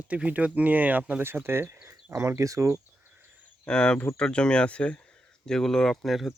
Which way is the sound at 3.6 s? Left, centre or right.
Centre.